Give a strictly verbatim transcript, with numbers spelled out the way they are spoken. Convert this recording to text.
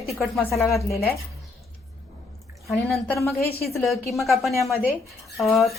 तिखट मसाला घातलेला आहे. आणि नंतर मग हे शिजलं की मग आपण यामध्ये.